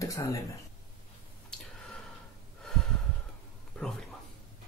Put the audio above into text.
Τα ξαναλέμε. Πρόβλημα.